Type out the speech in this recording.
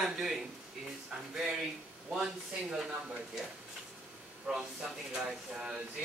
I'm doing is I'm varying one single number here from something like